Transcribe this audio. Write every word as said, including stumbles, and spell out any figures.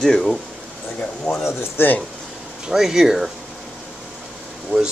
Do, I got one other thing. Right here was